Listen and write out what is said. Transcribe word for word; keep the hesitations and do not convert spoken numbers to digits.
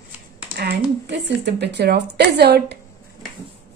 And this is the picture of desert.